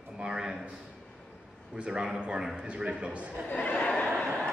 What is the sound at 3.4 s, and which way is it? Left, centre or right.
Speech, left.